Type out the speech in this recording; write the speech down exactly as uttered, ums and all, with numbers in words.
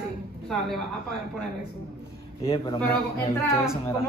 O sea, le vas a poder poner eso. Oye, pero, Pero me, me gustó eso, mira. entra como.